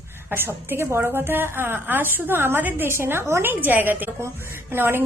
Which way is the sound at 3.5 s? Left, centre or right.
Right.